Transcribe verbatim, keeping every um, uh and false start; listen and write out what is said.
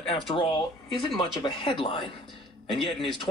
After all, isn't much of a headline. And yet in his